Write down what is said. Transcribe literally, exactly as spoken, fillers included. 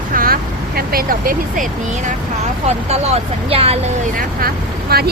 คะแคมเปญดอกเบี้ยพิเศษนี้นะคะผ่อนตลอดสัญญาเลยนะคะ มาที่